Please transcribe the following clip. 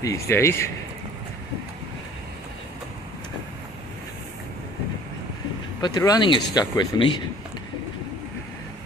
These days. But the running has stuck with me.